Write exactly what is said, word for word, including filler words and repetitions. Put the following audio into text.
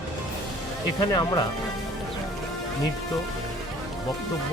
এখানে আমরা নৃত্য, বক্তব্য।